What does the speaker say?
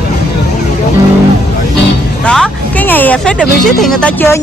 Đó, cái ngày Fête de Musique thì người ta chơi.